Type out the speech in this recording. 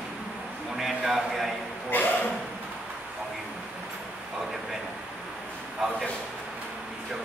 Mwohn dahme ahi report ong audepen kaudok ni